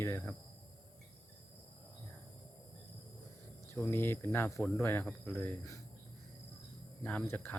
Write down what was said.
เลยครับ ช่วงนี้เป็นหน้าฝนด้วยนะครับก็เลย น้ำจะขัง